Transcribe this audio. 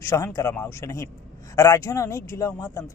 સહન કરવામાં આવશે નહીં. રાજ્યના અનેક જિલ્લાઓમાં તંત્ર